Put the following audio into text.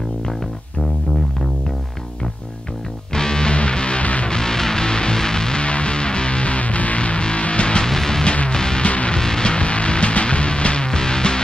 (no speech)